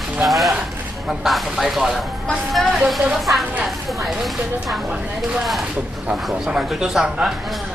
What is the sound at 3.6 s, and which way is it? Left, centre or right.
A man's voice, centre.